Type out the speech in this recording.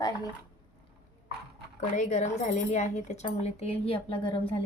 आहे. कढई गरम झालेली आहे, त्याच्यामुळे तेलही आपला गरम झाले.